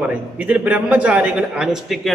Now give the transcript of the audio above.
പറയുന്നു. ഇതിൽ ബ്രഹ്മചാരികൾ അനുഷ്ഠിക്കേണ്ട